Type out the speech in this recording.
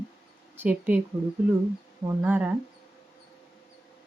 చెప్పే కొడుకులు ఉన్నారా?